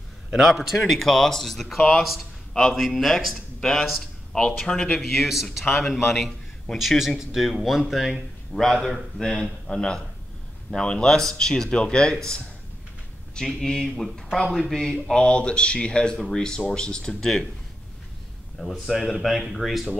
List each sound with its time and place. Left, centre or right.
0.3 s a man's voice: centre
0.7 s speech: centre
1.8 s speech: centre
2.7 s speech: centre
5.1 s speech: centre
5.7 s a man's voice: centre
8.8 s speech: centre
13.5 s speech: centre
18.6 s speech: centre